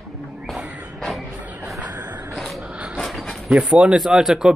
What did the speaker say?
Hier vorne ist alter